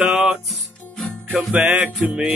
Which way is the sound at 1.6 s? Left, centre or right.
Right.